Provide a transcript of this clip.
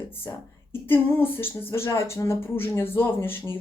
І ти мусиш, незважаючи на напруження зовнішнє і